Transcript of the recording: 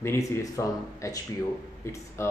Miniseries from HBO. It's a